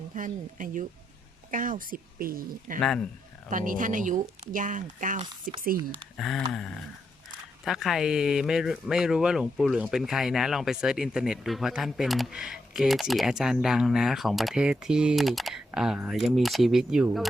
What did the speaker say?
ท่านอายุ 90 ปีนะ นั่น ตอนนี้ท่านอายุย่าง 94 ถ้าใครไม่รู้ว่าหลวงปู่เหลืองเป็นใครนะ ลองไป search อินเทอร์เน็ตดูเพราะท่านเป็นเกจิอาจารย์ดังนะ ของประเทศที่ยังมีชีวิตอยู่